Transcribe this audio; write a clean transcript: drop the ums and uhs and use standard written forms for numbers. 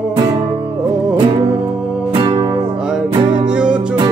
I need you to.